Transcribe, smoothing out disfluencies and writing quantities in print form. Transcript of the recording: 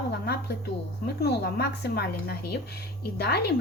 На плиту, вмикнула максимальний нагрів і далі.